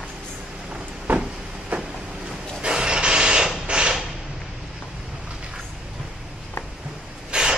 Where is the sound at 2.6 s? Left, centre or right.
Centre.